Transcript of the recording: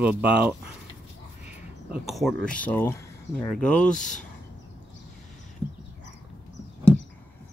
About a quart or so. There it goes.